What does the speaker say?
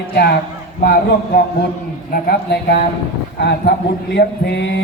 จากมาร่วมกองบุญนะครับในการ ทำบุญเลี้ยงเพ